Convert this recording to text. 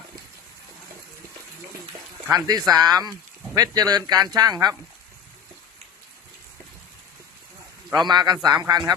คันที่สามเพชรเจริญการช่างครับ เรามากันสามคันครับ